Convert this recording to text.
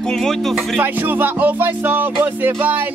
Com muito frio. Faz chuva ou faz sol, você vai.